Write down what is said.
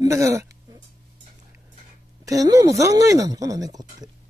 だから、天皇の残骸なのかな、猫って。